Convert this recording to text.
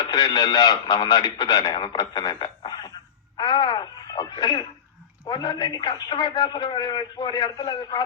பிரச்சனை இல்ல, எல்லாம் நம்ம நடிப்பு தானே, ஒன்றும் பிரச்சனை இல்ல. ஆ. ஓகே. ஒண்ணு நீ கஷ்டமா பேசுற இப்போ ஒரு இடத்துல அதை.